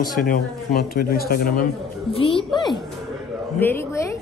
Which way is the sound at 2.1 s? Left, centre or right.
Centre.